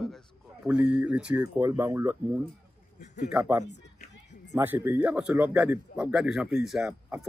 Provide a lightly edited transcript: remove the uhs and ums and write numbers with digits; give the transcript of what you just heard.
Pou li retire kò l ba yon lòt moun ki kapab mache peyi a, paske lè w ap gade jan peyi sa ap.